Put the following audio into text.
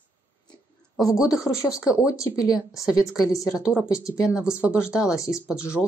В годы хрущевской оттепели советская литература постепенно высвобождалась из-под